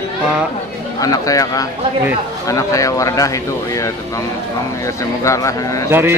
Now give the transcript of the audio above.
Pak? Anak saya kah? Anak saya Wardah itu ya, Bang, ya semoga lah. Dari